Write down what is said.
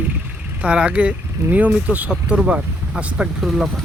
তার আগে নিয়মিত 70 বার আস্তাগফিরুল্লাহ পাঠ।